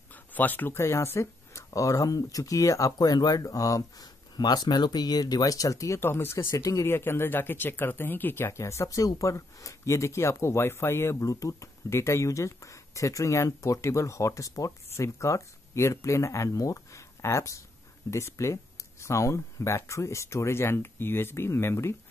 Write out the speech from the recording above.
First look है यहाँ से। और हम चूंकि ये आपको एंड्रॉयड मार्शमैलो पे ये डिवाइस चलती है तो हम इसके सेटिंग एरिया के अंदर जाके चेक करते हैं कि क्या क्या है। सबसे ऊपर ये देखिए आपको वाईफाई है, Bluetooth, data usage, tethering and portable hotspot, SIM cards, airplane and more, apps, display, sound, battery, storage and USB, memory।